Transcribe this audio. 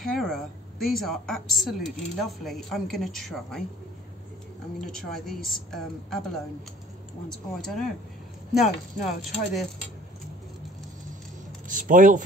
Terror. These are absolutely lovely. I'm going to try these abalone ones. Oh, I don't know. No, I'll try the... Spoiled.